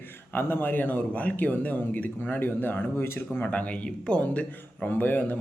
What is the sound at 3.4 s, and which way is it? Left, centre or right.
Speech, left.